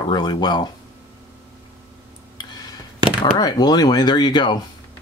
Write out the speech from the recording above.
Really well. All right, well, anyway, there you go.